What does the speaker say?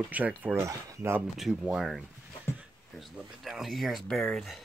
Check for the knob and tube wiring. There's a little bit down here, it's buried.